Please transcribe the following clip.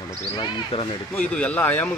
ಎಲ್ಲ ಈ ಥರ ನಡೀತು. ಇದು ಎಲ್ಲ ಆಯಾಮ.